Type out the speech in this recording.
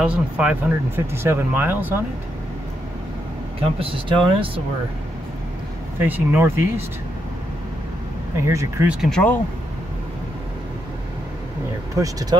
557 miles on it. Compass is telling us that we're facing northeast. And here's your cruise control. And your push to talk.